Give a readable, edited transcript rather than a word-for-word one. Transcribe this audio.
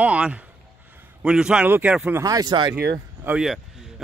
On when you're trying to look at it from the high side here. Oh yeah.